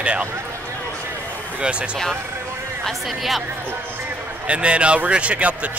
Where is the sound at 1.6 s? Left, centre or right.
Centre.